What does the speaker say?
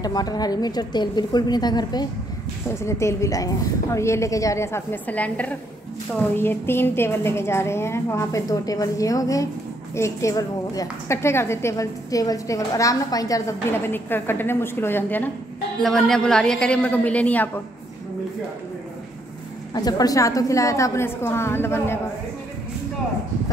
टमाटर, हरी मिर्च और तेल बिल्कुल भी नहीं था घर पे, तो इसलिए तेल भी लाए हैं। और ये लेके जा रहे हैं साथ में सिलेंडर। तो ये 3 टेबल लेके जा रहे हैं, वहाँ पे 2 टेबल ये हो गए, एक टेबल वो हो गया। इकट्ठे कर दे table table table, आराम ना 5-4 दब्बी ना पे निकल कटने मुश्किल हो जाते हैं ना। लवन्या बुला रही है, कह रही है मेरे को मिले नहीं आप। अच्छा प्रसाद तो खिलाया था आपने इसको, हाँ लवन्या को।